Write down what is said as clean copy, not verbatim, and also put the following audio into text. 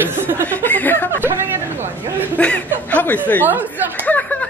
촬영해야 되는 거 아니에요? 하고 있어요, 이미. 아, 진짜.